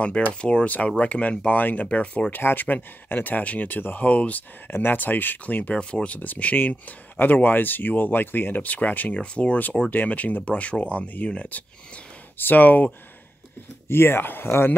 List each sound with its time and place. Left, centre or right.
0.4 s speech: left
1.5 s speech: left
1.9 s speech: left
2.3 s speech: left
4.6 s speech: left
4.9 s speech: left
12.4 s speech: left
13.8 s speech: left